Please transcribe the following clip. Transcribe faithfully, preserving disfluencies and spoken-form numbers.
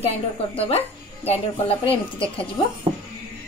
Grinder କରିଦେବା। Grinder କଲା ପରେ ଏମିତି ଦେଖାଯିବ।